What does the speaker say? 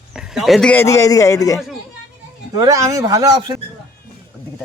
এদিকে এদিকে এদিকে এদিকে। তোরে আমি ভালো অপশন।